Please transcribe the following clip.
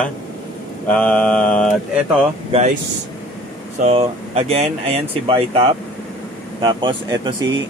At eto guys. So again, ayan si Bitop. Tapos eto si